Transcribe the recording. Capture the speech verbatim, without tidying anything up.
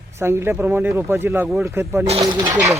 सांगितल्याप्रमाणे रोपाची लागवड, खतपाणी नियोजन केलं.